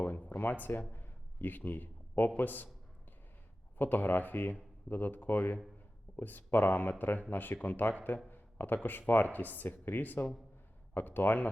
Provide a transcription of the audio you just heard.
Інформація, їхній опис, фотографії додаткові, ось параметри, наші контакти, а також вартість цих крісел актуальна.